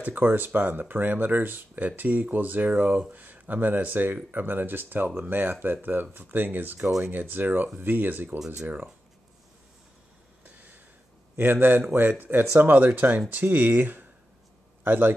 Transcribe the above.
To correspond the parameters at t equals 0. I'm going to just tell the math that the thing is going at 0, v is equal to 0. And then at some other time t, I'd like